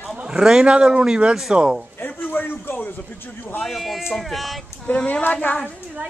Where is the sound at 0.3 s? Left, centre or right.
Centre.